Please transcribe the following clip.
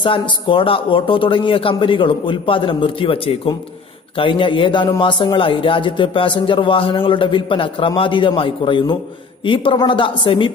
Skoda auto തുടങ്ങിയ കമ്പനികളും ഉൽപാദനം നിർത്തിവച്ചേക്കും. കഴിഞ്ഞ ഏതാനും മാസങ്ങളായി രാജ്യത്ത് പാസഞ്ചർ വാഹനങ്ങളുടെ വിൽപ്പന ക്രമാതീതമായി കുറയുന്നു. ഈ പ്രവണത സെമി